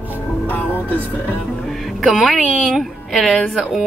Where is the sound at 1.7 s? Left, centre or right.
Centre.